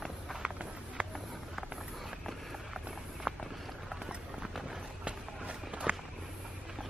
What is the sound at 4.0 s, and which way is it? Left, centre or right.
Run, centre.